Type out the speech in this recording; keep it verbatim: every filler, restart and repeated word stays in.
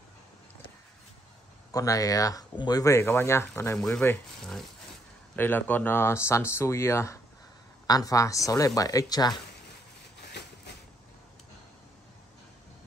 Con này cũng mới về các bác nhá, con này mới về. Đấy. Đây là con uh, Sansui uh, Alpha sáu không bảy Extra.